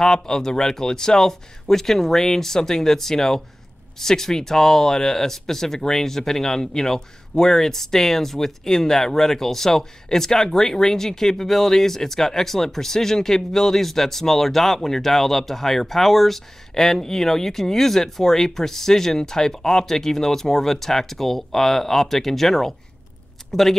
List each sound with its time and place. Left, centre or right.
0.0 s speech: centre
1.7 s speech: centre